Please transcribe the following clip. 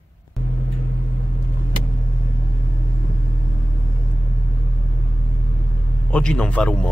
Oggi non fa rumore.